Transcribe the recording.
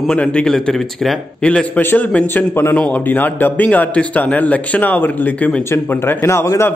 ரொம்ப நன்றிகளை தெரிவிச்சுக்கிறேன். இல்ல ஸ்பெஷல் மென்ஷன் பண்ணணும் அப்படின்னா டப்பிங் ஆர்டிஸ்டான லக்ஷனா அவர்களுக்கு மென்ஷன் பண்றேன். ஏன்னா அவங்க தான்.